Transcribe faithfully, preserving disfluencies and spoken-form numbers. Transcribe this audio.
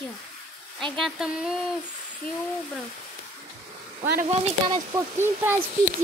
Ó. Aí gatamos o fio branco. Agora eu vou ficar mais um pouquinho pra despedir.